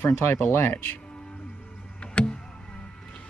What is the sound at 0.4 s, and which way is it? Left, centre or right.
Speech, left.